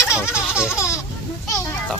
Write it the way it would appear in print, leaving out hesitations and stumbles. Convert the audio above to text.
Haus seb.